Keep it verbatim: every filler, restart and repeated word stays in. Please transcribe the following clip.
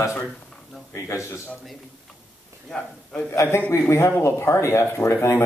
Last word? No. Are you guys just? Uh, maybe. Yeah, I, I think we, we have a little party afterward if anybody.